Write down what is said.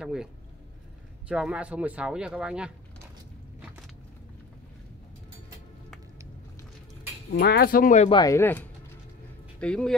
Nghìn cho mã số 16 nha các bác nhá. Mã số 17 này, tím.